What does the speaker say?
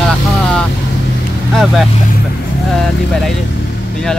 Đi về đây đi. Bây giờ.